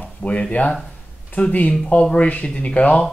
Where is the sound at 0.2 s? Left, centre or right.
Left.